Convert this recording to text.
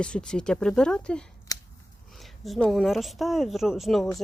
Суцвіття прибирати, знову наростають, знову.